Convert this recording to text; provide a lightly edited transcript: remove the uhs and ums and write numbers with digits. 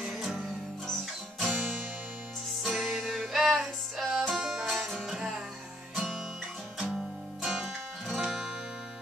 To say the rest of my life.